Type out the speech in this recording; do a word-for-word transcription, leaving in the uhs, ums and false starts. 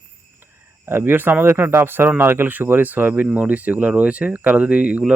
Viewers, আমাদের এখানে ডাব ছাড়াও নারকেল, সুপারি, সয়াবিন, মরিচ এগুলো রয়েছে। কারো যদি এগুলো।